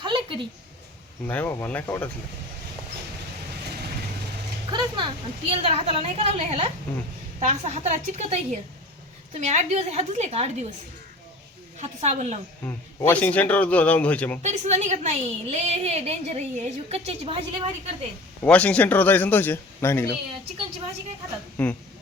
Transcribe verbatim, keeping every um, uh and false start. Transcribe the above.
खाल्लंय कधी? नाही बाबा, मला नाही का आवडत. खरंच ना. आणि तेल जर हाताला नाही का लावलं ह्याला, हम्म. तर असं हाताला चिटकत आहे हे. तुम्ही आठ दिवस हात धुतले का? आठ दिवस हात साबण लावून. वॉशिंग सेंटरवर जाऊन धुवायचे मग. तरी सुद्धा निघत नाही. लय हे डेंजर आहे हे. याची कच्च्याची भाजी लय भारी करते. वॉशिंग सेंटरवर जायचं आणि धुवायचे, नाही निघलं. तुम्ही चिकनची भाजी काय खातात? हम्म.